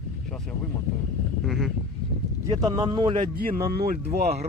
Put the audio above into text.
Сейчас я вымотаю. Где-то на 0,1, на 0,2.